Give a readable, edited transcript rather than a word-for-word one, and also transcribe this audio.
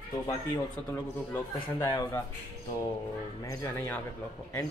तो बाकी hope so तुम लोगों को ब्लॉग पसंद आया होगा। तो मैं जो है ना यहाँ पे ब्लॉग को एंड।